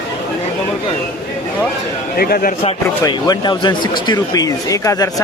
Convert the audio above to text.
1060 रुपये, ₹1060, 1060.